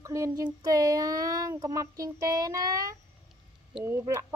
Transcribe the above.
ឃ្លានជាងគេកំាប់ជាងគេណាអូប្រឡាក់។